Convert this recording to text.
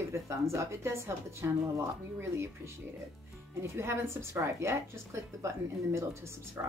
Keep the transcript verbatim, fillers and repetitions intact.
Give it a thumbs up. It does help the channel a lot. We really appreciate it. And if you haven't subscribed yet, just click the button in the middle to subscribe.